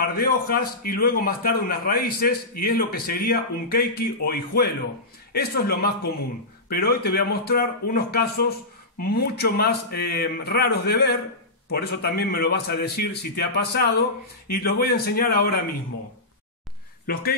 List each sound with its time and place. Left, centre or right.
0.0 s a man's voice: left
17.0 s speech: left